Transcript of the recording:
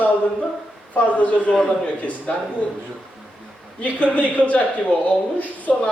Aldığında fazlaca zorlanıyor kesit. Yani bu yıkıldı yıkılacak gibi olmuş. Sonra